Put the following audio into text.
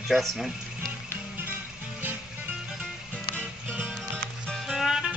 Adjustment.